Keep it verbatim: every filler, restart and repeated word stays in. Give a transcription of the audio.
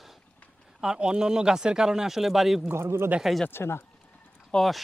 আর অন্য অন্য গাছের কারণে আসলে বাড়ি ঘরগুলো দেখাই যাচ্ছে না। অস।